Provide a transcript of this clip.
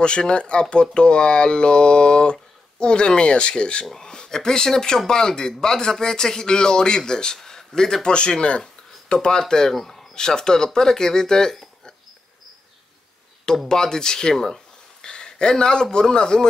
Πώς είναι από το άλλο; Ουδεμία σχέση. Επίσης είναι πιο banded. Banded θα πει έτσι έχει λωρίδες. Δείτε πώς είναι το pattern σε αυτό εδώ πέρα και δείτε το banded σχήμα. Ένα άλλο που μπορούμε να δούμε.